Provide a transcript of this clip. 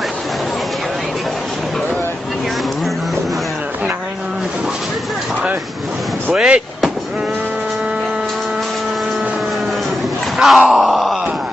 Wait. Ah!